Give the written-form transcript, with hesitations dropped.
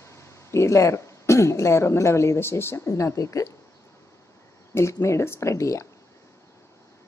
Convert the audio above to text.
ഈ ലെയർ ഒന്ന് ലെവൽ ചെയ്ത ശേഷം ഇതിനകത്തേക്ക് milk made spread ചെയ്യാം.